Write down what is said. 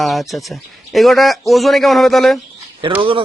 আচ্ছা আচ্ছা, এগুলোটা ওজনে কেমন হবে তাহলে? এটার ওজন।